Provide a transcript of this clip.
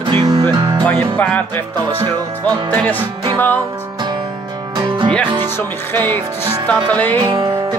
Dupe, maar je pa treft alle schuld, want er is niemand die echt iets om je geeft. Je staat alleen.